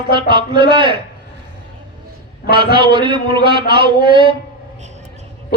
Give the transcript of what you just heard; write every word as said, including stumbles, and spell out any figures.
टाकलेला आहे. माझा वडील मुलगा नाव ओम.